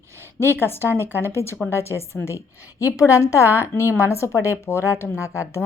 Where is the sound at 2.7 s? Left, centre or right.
Left.